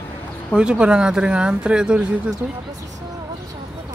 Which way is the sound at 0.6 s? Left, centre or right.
Centre.